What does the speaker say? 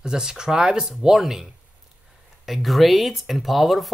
The scribe's warning. A great and powerful.